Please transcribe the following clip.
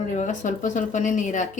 ನೋಡಿ, ಇವಾಗ ಸ್ವಲ್ಪ ಸ್ವಲ್ಪನೇ ನೀರು ಹಾಕಿ.